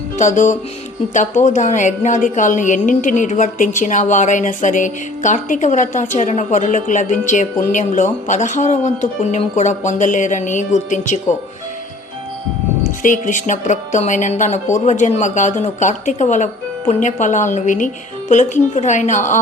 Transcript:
తపోదాన యజ్ఞాధికాలను ఎన్నింటి నిర్వర్తించినా వారైనా సరే కార్తీక వ్రతాచరణ పరులకు లభించే పుణ్యంలో 16వ వంతు పుణ్యం కూడా పొందలేరని గుర్తించుకో. శ్రీకృష్ణ ప్రోక్తమైన తన పూర్వజన్మ గాథను కార్తీక వల పుణ్యఫలాలను విని పులకింకుడైన ఆ